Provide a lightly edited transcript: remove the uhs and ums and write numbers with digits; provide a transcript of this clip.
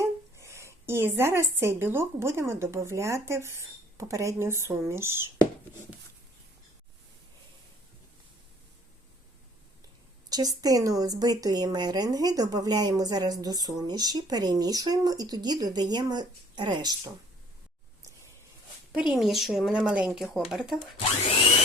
І зараз цей білок будемо додавати в попередню суміш. Частину збитої меренги додаємо зараз до суміші, перемішуємо і тоді додаємо решту. Перемішуємо на маленьких обертах.